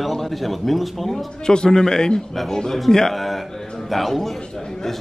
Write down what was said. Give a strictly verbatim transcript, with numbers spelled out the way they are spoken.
Die zijn wat minder spannend. Zoals de nummer één. Bijvoorbeeld. Ja. Maar daaronder is